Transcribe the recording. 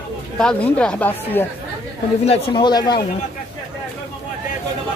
Tá linda as bacias. Quando eu vim lá de cima, eu vou levar uma.